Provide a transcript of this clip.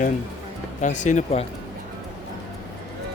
Yan. Tapos sino pa?